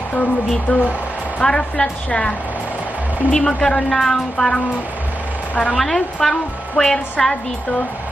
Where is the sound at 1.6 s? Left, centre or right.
Left.